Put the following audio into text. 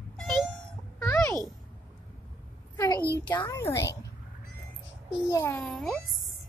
Hey, hi. Aren't you darling? Yes.